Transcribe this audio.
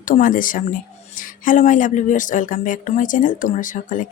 তোমাদের সামনে। Hello my lovely viewers, welcome back to my channel. তোমরা সকালে।